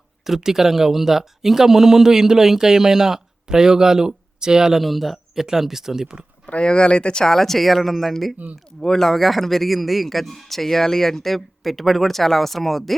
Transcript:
తృప్తికరంగా ఉందా? ఇంకా మునుముందు ఇందులో ఇంకా ఏమైనా ప్రయోగాలు చేయాలని ఉందా? ఎట్లా అనిపిస్తుంది ఇప్పుడు? ప్రయోగాలు అయితే చాలా చేయాలని ఉందండి. బోల్డ్ అవగాహన పెరిగింది. ఇంకా చెయ్యాలి అంటే పెట్టుబడి కూడా చాలా అవసరం అవుద్ది.